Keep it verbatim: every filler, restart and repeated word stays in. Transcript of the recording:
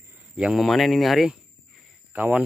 Yang memanen ini hari kawan.